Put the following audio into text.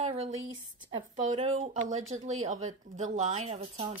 Released a photo allegedly of the line of its own.